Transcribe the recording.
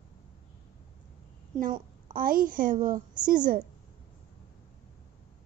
Now I have a scissor.